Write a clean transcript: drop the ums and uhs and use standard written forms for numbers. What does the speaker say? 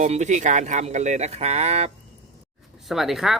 มวิธีการทำกันเลยนะครับ สวัสดีครับ